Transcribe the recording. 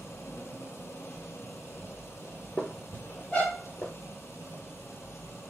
(no speech)